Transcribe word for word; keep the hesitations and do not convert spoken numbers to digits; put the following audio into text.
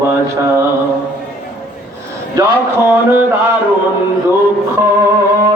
যখন দারুণ দুঃখ।